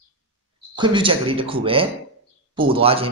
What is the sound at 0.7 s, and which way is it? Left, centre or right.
Speech, centre.